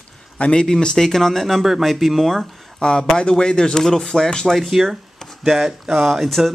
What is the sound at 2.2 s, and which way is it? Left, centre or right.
Speech, centre.